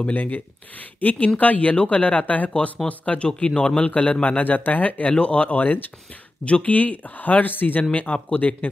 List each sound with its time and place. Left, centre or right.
0.0 s speech: left
3.3 s speech: left
3.9 s speech: left
5.1 s speech: left
6.4 s speech: left
7.9 s speech: left